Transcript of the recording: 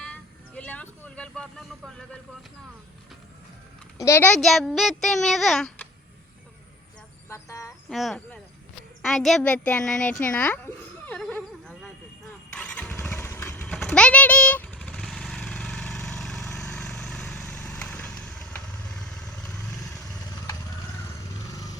వీళ్ళేమో స్కూల్కి వెళ్ళిపోతున్నారు, నువ్వు పనిలోకి వెళ్ళిపోతున్నావు. డాడీ జబ్బెత్తే మీద. బత్త. ఆ, జబ్బెత్తే అన్న నెట్టినా. Bye daddy.